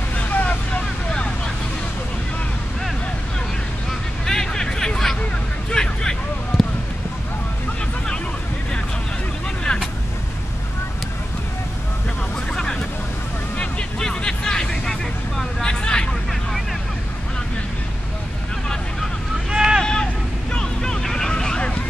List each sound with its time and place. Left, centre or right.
0.1 s vehicle: left
4.3 s hubbub: centre
5.7 s a sound: centre
9.7 s vehicle: centre
13.6 s vehicle: centre
19.5 s boat: centre
19.8 s vehicle: centre